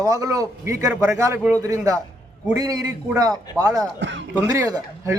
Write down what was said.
ಯಾವಾಗಲೂ ಭೀಕರ ಬರಗಾಲ ಬೀಳೋದ್ರಿಂದ ಕುಡಿ ನೀರಿಗೆ ಕೂಡ ಭಾಳ ತೊಂದರೆ ಅದ ಹಳ್ಳಿ.